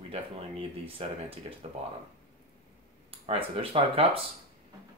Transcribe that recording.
We definitely need the sediment to get to the bottom. All right, so there's 5 cups.